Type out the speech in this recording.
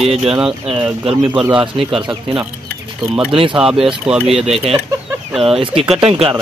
ये जो है ना गर्मी बर्दाश्त नहीं कर सकती ना, तो मदनी साहब इसको अभी ये देखें इसकी कटिंग कर।